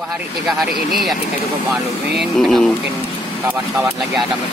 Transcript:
Hari 3 hari ini ya kita juga maklumin, karena mungkin kawan-kawan lagi ada.